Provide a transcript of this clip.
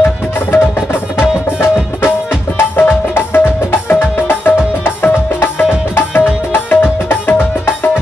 (no speech)